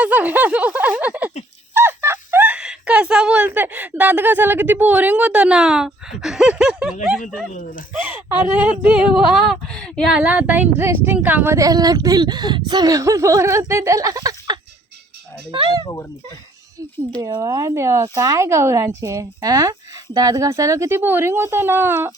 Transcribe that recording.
सगळ्यात कसा बोलते, दात घासायला किती बोरिंग होतं ना. मगाशी पण तेच बोलत होता. अरे देवा, याला आता इंटरेस्टिंग कामं द्यायला लागतील, सगळं बोर होते त्याला. अरे काय वर निघतं. देवा देवा, काय गौरांचे हा दात घासायला किती बोरिंग होतं ना.